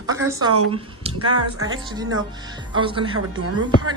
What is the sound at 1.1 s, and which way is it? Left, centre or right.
Speech, right.